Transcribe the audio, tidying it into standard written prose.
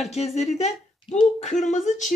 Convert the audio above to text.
Merkezleri de bu kırmızı.